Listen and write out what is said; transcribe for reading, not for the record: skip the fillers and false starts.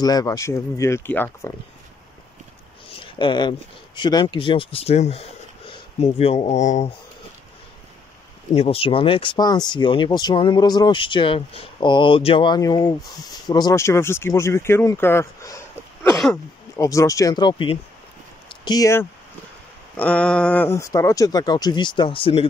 Zlewa się w wielki akwen. Siódemki w związku z tym mówią o niepowstrzymanej ekspansji, o niepowstrzymanym rozroście, o działaniu w rozroście we wszystkich możliwych kierunkach, o wzroście entropii. Kije w tarocie to taka oczywista